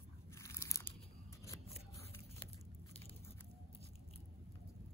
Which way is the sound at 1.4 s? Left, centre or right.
Centre.